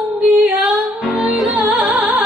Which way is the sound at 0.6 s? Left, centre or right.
Centre.